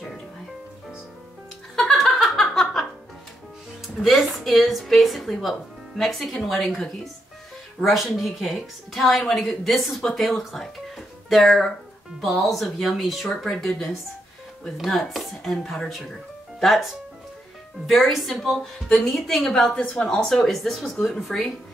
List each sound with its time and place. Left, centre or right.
1.8 s giggle: centre
3.8 s a woman's voice: centre
19.8 s speech: centre
20.4 s a woman's voice: centre